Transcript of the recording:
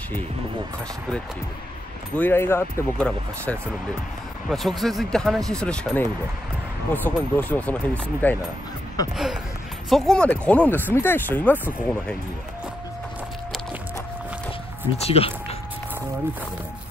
し、ここを貸してくれっていうご依頼があって、僕らも貸したりするんで、まあ、直接行って話するしかねえみたいな。もうそこにどうしてもその辺に住みたいなら、そこまで好んで住みたい人います？ここの辺に。道が悪いっすね。